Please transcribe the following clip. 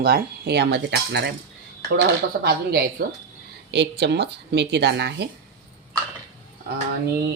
आहे, हे यामध्ये टाकणार आहे. थोडं हलकंसं भाजून घ्यायचं. 1 चम्मच मेथीदाणा आहे आणि.